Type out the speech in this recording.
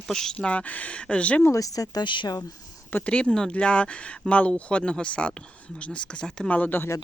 Пушна жимолость – це те, що потрібно для малоуходного саду, можна сказати, малодогляду.